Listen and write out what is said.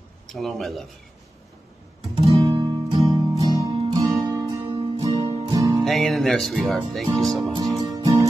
Hello, my love. Hanging in there, sweetheart. Thank you so much.